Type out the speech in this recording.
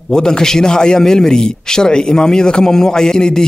Waddanka Shiinaha ayaa meelmariyey sharci imaamyada ka mamnuucaya inay.